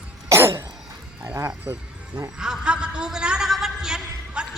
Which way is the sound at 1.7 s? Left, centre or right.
Right.